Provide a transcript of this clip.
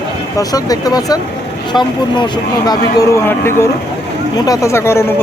দর্শক দেখতে পাচ্ছেন সম্পূর্ণ শুকনো গাভী গরু, হাড্ডি গরু, মোটা তাজা করণ।